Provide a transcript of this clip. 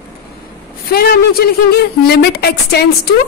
फिर हम नीचे लिखेंगे limit x tends to.